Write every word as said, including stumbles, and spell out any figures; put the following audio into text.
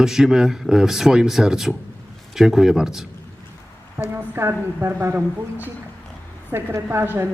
Nosimy w swoim sercu. Dziękuję bardzo. Panią skarbnik Barbarą Wójcik, sekretarzem.